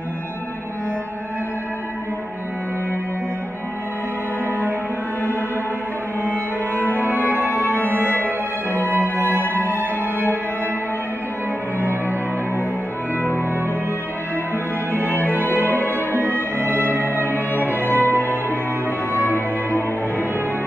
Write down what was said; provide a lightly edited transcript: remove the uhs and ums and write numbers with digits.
(no speech)